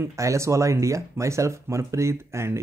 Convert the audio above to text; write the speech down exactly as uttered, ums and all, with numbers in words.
I E L T S Wala India. Myself Manpreet and.